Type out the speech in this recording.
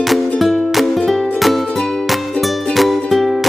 (no speech)